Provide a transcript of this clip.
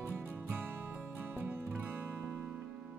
(no speech)